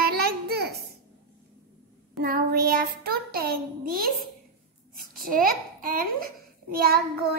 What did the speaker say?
Like this. Now we have to take this strip and we are going.